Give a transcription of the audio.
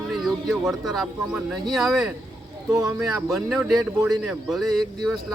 યોગ્ય વળતર આપવામાં નહીં આવે તો અમે આ બંને ડેડ બોડીને ભલે એક દિવસ.